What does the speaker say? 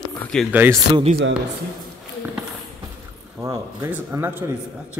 Okay guys, so these are the seats. Wow, guys, and actually it's actually